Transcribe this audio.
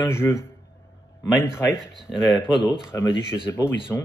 Un jeu Minecraft, elle n'avait pas d'autre. Elle m'a dit je sais pas où ils sont.